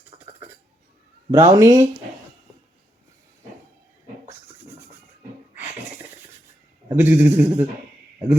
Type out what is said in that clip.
Brownie.